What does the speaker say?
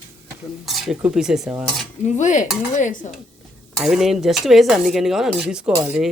ఎక్కువ పీసేసావా? నువ్వే వేసావు. అవి నేను జస్ట్ వేసాను, నీకు ఎన్ని కావాలో నువ్వు తీసుకోవాలి.